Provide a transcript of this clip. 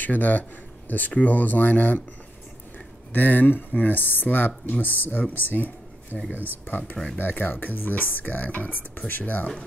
Sure the screw holes line up. Then I'm going to slap this, oh, see, there it goes, popped right back out because this guy wants to push it out.